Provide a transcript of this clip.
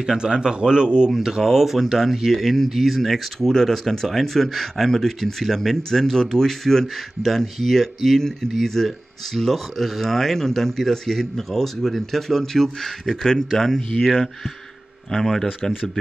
Ganz einfach Rolle oben drauf und dann hier in diesen Extruder das Ganze einführen, einmal durch den Filamentsensor durchführen, dann hier in dieses Loch rein und dann geht das hier hinten raus über den Teflon-Tube. Ihr könnt dann hier einmal das Ganze